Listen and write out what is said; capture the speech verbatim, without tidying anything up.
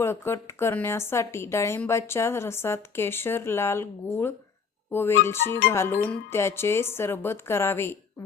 बळकट करण्यासाठी डाळिंबाच्या रसात केशर, लाल गूळ व वेलची घालून त्याचे सरबत करावे.